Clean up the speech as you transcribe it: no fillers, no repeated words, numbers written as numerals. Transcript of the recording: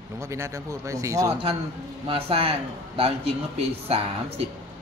หลวงพ่อปินัทท่านพูดไว้ หลวงพ่อ 40 ท่านมาสร้างดาวจริงๆเมื่อปี30